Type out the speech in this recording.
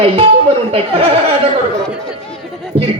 तू म्हणून टाक. नको, नको.